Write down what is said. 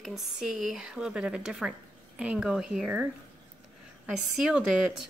You can see a little bit of a different angle here. I sealed it.